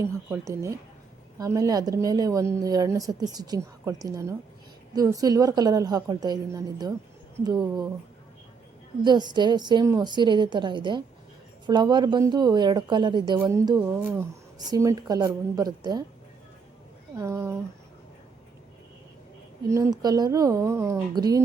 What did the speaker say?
ಹಾಕ್ಕೊಳ್ತೀನಿ. ಆಮೇಲೆ ಅದ್ರ ಮೇಲೆ ಒಂದು ಎರಡನೇ ಸತಿ ಸ್ಟಿಚಿಂಗ್ ಹಾಕ್ಕೊಳ್ತೀನಿ ನಾನು. ಇದು ಸಿಲ್ವರ್ ಕಲರಲ್ಲಿ ಹಾಕ್ಕೊಳ್ತಾ ಇದ್ದೀನಿ ನಾನಿದು. ಇದು ಅಷ್ಟೇ ಸೇಮ್ ಸೀರೆ ಇದೇ ಥರ ಇದೆ. ಫ್ಲವರ್ ಬಂದು ಎರಡು ಕಲರ್ ಇದೆ. ಒಂದು ಸಿಮೆಂಟ್ ಕಲರ್ ಒಂದು ಬರುತ್ತೆ, ಇನ್ನೊಂದು ಕಲರು ಗ್ರೀನ್.